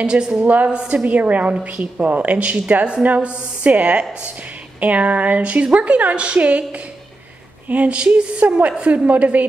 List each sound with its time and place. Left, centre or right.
0.0 s a woman's voice: centre